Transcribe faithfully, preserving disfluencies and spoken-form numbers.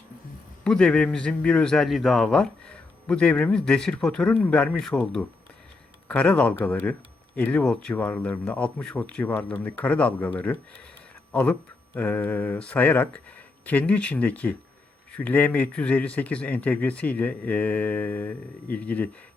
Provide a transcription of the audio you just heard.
Bu devremizin bir özelliği daha var. Bu devremiz desipatörün vermiş olduğu kara dalgaları, elli volt civarlarında, altmış volt civarlarında kara dalgaları alıp e, sayarak kendi içindeki şu L M üç yüz elli sekiz entegresi ile e, ilgili.